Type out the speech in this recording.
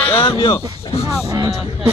Cambio.